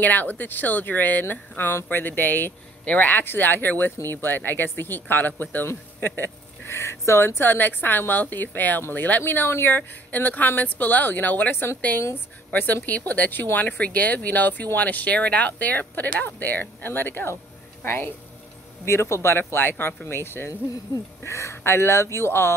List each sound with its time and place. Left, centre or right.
0.0 s speech: left
18.9 s speech: left